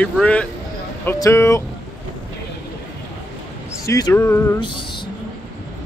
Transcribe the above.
Favorite hotel, Caesars.